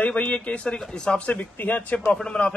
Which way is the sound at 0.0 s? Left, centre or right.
Left.